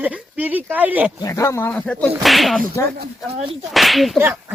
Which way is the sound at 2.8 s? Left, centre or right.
Left.